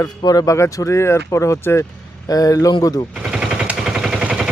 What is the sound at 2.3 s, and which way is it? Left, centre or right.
Speech, left.